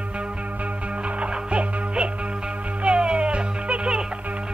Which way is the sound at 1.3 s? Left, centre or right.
Right.